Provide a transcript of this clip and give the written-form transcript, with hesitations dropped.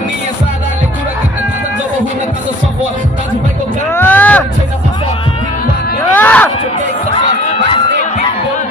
साराले कुरा काट्न थाल्छ जब हुन थाल्छ सफल। दाजुभाइको छैन असर।